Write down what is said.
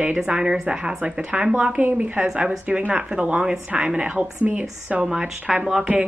Designers that has like the time blocking, because I was doing that for the longest time and it helps me so much, time blocking.